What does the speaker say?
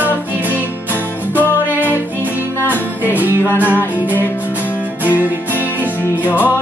君、これきりなんて言わないで、指切りしよう。